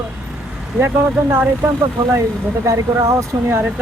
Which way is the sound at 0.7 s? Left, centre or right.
Right.